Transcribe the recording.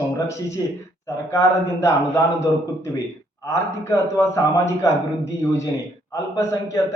ಸಂರಕ್ಷಿಸಿ ಸರ್ಕಾರದಿಂದ ಅನುದಾನ ದೊರಕುತ್ತಿವೆ. ಆರ್ಥಿಕ ಅಥವಾ ಸಾಮಾಜಿಕ ಅಭಿವೃದ್ಧಿ ಯೋಜನೆ, ಅಲ್ಪಸಂಖ್ಯಾತ.